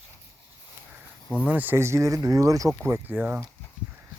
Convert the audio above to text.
Bunların sezgileri, duyuları çok kuvvetli ya.